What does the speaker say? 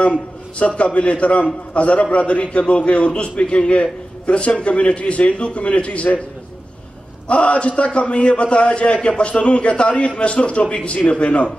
सब काबिल एहतराम हज़ारा बरादरी के लोग हैं, उर्दू स्पीकिंग है, क्रिश्चियन कम्युनिटी से, हिंदू कम्युनिटी से। आज तक हमें ये बताया जाए कि पश्तून के तारीख में सुर्ख टोपी किसी ने पहना हो।